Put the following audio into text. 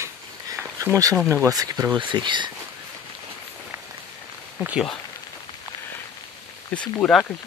Deixa eu mostrar um negócio aqui pra vocês. Aqui, ó. Esse buraco aqui.